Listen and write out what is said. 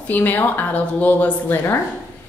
Female out of Lola's litter.